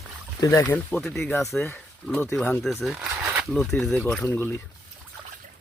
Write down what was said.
তো দেখেন প্রতিটি গাছে লতি ভাঙতেছে, লতির যে গঠনগুলি।